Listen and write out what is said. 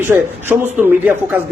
বিষয়ে সমস্ত media focus.